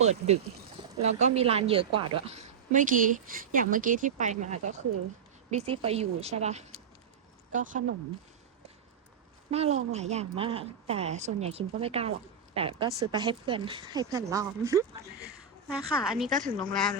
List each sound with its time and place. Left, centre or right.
0.0 s a woman's voice: right
9.5 s a woman's voice: centre